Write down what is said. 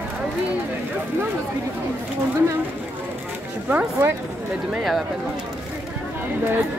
Ah oui, non, parce qu'ils seront demain. Tu penses? Ouais. Mais demain, il n'y a pas de marché. Bah,